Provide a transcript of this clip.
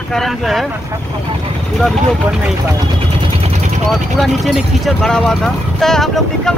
कारण जो है पूरा वीडियो बन नहीं पाया और पूरा नीचे में कीचड़ भरा हुआ था। तो हम लोग निकल।